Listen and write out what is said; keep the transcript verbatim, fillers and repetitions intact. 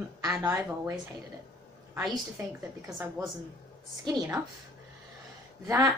And I've always hated it. I used to think that because I wasn't skinny enough, that